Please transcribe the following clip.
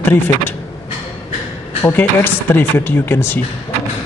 3 feet. Okay, it's 3 feet, you can see.